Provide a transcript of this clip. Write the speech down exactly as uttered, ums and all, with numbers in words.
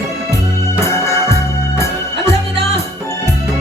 감사합니다.